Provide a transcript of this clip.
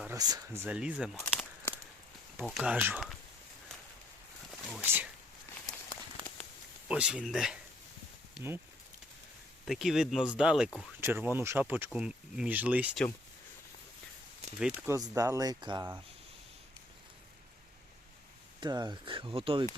Зараз заліземо, покажу. Ось. Ось він де. Ну, такі видно здалеку, червону шапочку між листям. Видко здалека. Так, готовий.